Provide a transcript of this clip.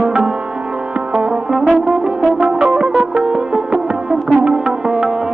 (no speech)